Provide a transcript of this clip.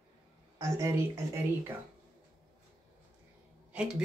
الأريكة. Het.